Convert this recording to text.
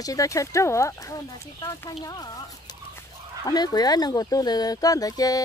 Chị tao chết trâu á. Chị tao chơi nhỏ. Anh ấy của anh nâng của tôi là con đỡ chơi.